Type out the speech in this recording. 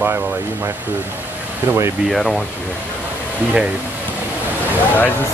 By while I eat my food. Get away, bee. I don't want you here. Behave. Guys, this